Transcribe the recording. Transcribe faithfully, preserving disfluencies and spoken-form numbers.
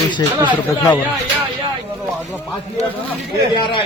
दोनशे एकवीस रुपये फ्लावर.